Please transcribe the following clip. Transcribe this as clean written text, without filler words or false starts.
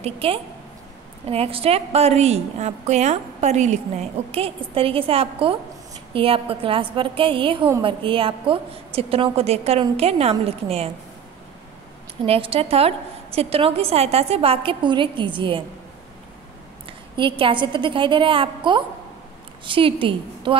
ठीक है। नेक्स्ट है परी, आपको यहाँ परी लिखना है। ओके, इस तरीके से आपको ये आपका क्लास वर्क है, ये होमवर्क है, ये आपको चित्रों को देखकर उनके नाम लिखने हैं। नेक्स्ट है थर्ड, चित्रों की सहायता से वाक्य पूरे कीजिए। ये क्या चित्र दिखाई दे रहा है आपको? सीटी। तो